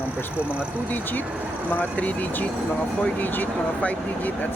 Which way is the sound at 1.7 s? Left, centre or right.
Left.